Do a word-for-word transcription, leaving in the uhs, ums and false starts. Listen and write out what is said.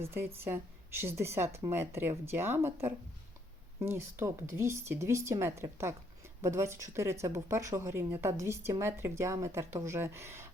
Здається, шістдесят метрів діаметр. Ні, стоп, двісті, двісті метрів, так. Бо двадцять чотири це був першого рівня, та двісті метрів діаметр, то вже.